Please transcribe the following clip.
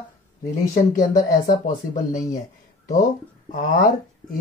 Relation के अंदर ऐसा पॉसिबल नहीं है। तो R।